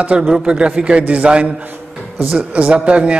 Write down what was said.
Grupy Grafika i Design zapewnia.